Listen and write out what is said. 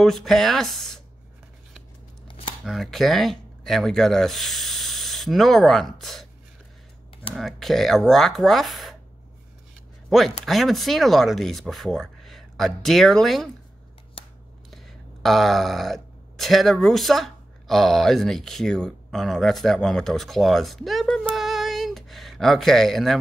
Nosepass. Okay, and we got a Snorunt. Okay, a Rockruff. Boy, I haven't seen a lot of these before. A Deerling. Teddiursa. Oh, isn't he cute? Oh, no, that's that one with those claws. Never mind. Okay, and then